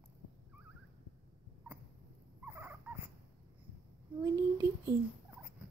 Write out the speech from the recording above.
What are you doing?